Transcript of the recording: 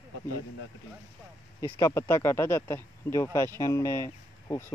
इसका पत्ता काटा जाता है जो फैशन में खूबसूरत।